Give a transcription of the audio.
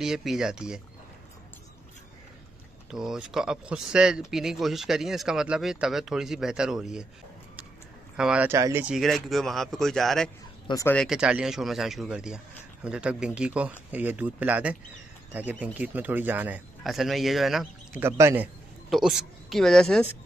ये पी जाती है। तो इसको अब ख़ुद से पीने की कोशिश करिए, इसका मतलब है तबीयत थोड़ी सी बेहतर हो रही है। हमारा चार्ली चीख रहा है क्योंकि वहाँ पे कोई जा रहा है, तो उसको देख के चार्ली ने शोर मचाना शुरू कर दिया। हम जब तक बिंकी को ये दूध पिला दें ताकि बिंकी में थोड़ी जान है। असल में ये जो है ना गब्बन है, तो उसकी वजह से।